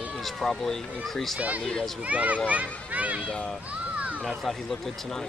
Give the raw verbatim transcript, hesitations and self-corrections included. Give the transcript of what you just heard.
He's probably increased that lead as we've gone along, and uh, and I thought he looked good tonight.